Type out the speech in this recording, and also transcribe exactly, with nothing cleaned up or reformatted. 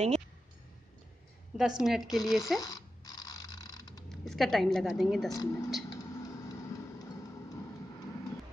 देंगे दस मिनट के लिए, इसे इसका टाइम लगा देंगे दस मिनट।